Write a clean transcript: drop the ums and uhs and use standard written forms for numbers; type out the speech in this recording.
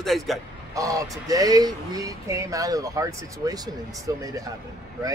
Today's game? Oh, today we came out of a hard situation and still made it happen, right?